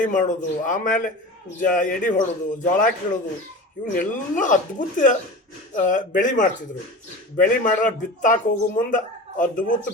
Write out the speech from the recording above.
ಮಾಡೋದು, ಆಮೇಲೆ ಎಡೆ ಹೊಡೋದು, ಜೋಳ ಕೀಳೋದು, ಇವನ್ನೆಲ್ಲ ಅದ್ಭುತ ಬೆಳೆ ಮಾಡ್ತಿದ್ರು. ಬೆಳೆ ಮಾಡಿದ್ರೆ ಬಿತ್ತಾಕ ಹೋಗೋ ಮುಂದೆ ಅದ್ಭುತ.